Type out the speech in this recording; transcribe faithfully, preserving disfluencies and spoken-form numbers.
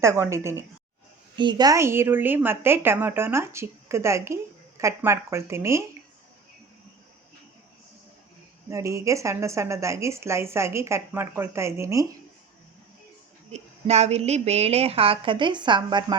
ತಗೊಂಡಿದ್ದೀನಿ. ಈಗ ಈರುಳ್ಳಿ ಮತ್ತು ಟೊಮೆಟೊನ ಚಿಕ್ಕದಾಗಿ ಕಟ್ ಮಾಡ್ಕೊಳ್ತೀನಿ. ನೋಡಿ, ಹೀಗೆ ಸಣ್ಣ ಸಣ್ಣದಾಗಿ ಸ್ಲೈಸಾಗಿ ಕಟ್ ಮಾಡ್ಕೊಳ್ತಾ ಇದ್ದೀನಿ. ನಾವಿಲ್ಲಿ ಬೇಳೆ ಹಾಕದೆ ಸಾಂಬಾರು.